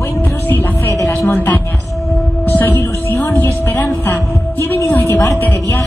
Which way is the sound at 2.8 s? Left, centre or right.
Left.